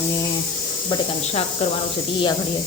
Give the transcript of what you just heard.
અને બટેકાનું શાક કરવાનું છે, તે આગળ.